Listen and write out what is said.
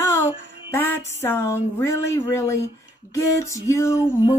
That song really, really gets you moving.